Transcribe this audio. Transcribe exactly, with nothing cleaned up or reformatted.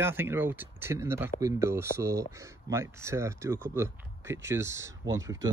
We are thinking about tinting the back window, so might uh, do a couple of pictures once we've done.